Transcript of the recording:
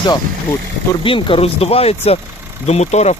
Все, good. Турбінка роздувається, до мотора.